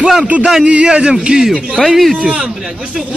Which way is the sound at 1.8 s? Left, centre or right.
Centre.